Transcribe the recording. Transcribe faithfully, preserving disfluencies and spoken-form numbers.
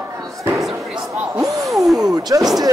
Those are pretty small. Ooh, Justin!